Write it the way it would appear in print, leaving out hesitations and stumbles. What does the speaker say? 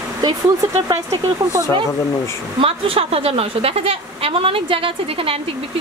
তো এই ফুল সেটটার প্রাইসটা কিরকম পড়বে? 7900। মাত্র 7900। দেখা যায় এমন অনেক জায়গা আছে যেখানে অ্যান্টিক বিক্রি।